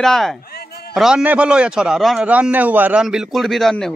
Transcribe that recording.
Run नहीं भलो ये छोरा, रन नहीं हुआ, रन बिल्कुल भी रन नहीं हुआ।